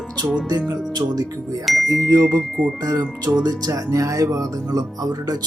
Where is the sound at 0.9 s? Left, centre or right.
Right.